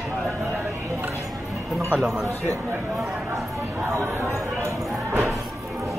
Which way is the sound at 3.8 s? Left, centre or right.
Right.